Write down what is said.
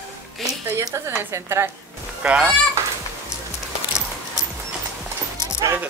Listo, ya estás en el central. Acá. Mujeres.